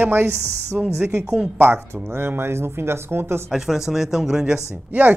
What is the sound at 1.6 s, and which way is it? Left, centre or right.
Speech, right.